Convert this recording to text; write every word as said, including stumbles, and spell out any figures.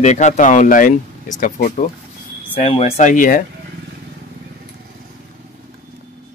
देखा था ऑनलाइन इसका फ़ोटो, सेम वैसा ही है।